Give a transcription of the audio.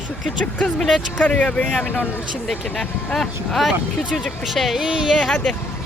Şu küçük kız bile çıkarıyor Bünyamin onun içindekini. Heh, ay küçücük bir şey. İyi ye hadi.